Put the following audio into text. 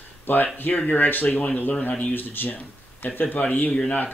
But here you're actually going to learn how to use the gym. At FitBody U, you're not